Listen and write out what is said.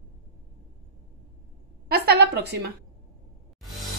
Hasta la próxima.